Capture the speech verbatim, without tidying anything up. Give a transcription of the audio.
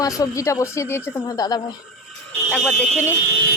সবজিটা বসিয়ে দিয়েছে তোমার দাদা ভাই, একবার দেখে নি।